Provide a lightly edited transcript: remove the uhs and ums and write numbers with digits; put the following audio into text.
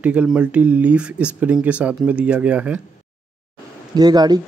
Multi leaf spring के साथ में दिया गया है। ये गाड़ी।